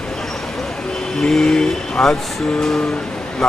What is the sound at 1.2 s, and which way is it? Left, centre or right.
Speech, centre.